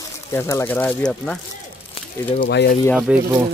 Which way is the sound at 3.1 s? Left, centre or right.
Centre.